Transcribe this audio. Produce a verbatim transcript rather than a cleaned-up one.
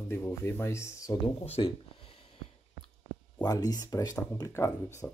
Devolver, mas só dou um conselho. O AliExpress tá complicado, viu, pessoal?